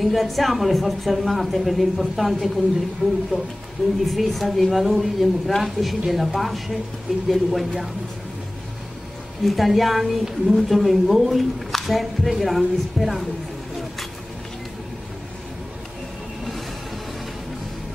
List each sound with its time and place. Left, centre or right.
0.0 s a woman's voice: centre
3.0 s speech: centre
3.8 s a woman's voice: centre
9.4 s a woman's voice: centre